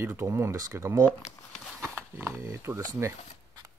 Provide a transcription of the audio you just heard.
いると思うんですけども、ですね。